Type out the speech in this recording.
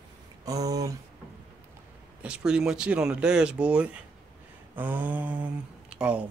That's pretty much it on the dashboard. Oh,